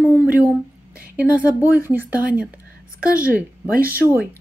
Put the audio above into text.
Мы умрем, и нас обоих не станет. Скажи, большой.